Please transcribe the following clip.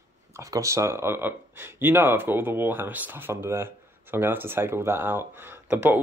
I've got so, you know, I've got all the Warhammer stuff under there, so I'm gonna have to take all that out. The bottle.